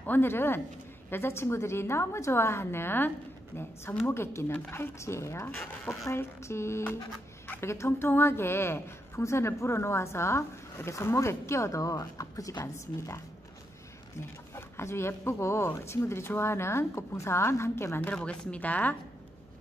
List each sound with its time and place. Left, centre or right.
0.0 s a woman's voice: left
4.1 s a woman's voice: left
7.4 s a sound: left
7.7 s a woman's voice: left
14.2 s a woman's voice: left
18.1 s speech: centre